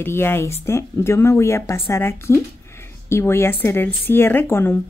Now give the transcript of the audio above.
Sería este. Yo me voy a pasar aquí y voy a hacer el cierre con un